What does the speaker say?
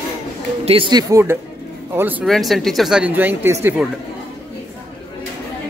Tasty food. All students and teachers are enjoying tasty food.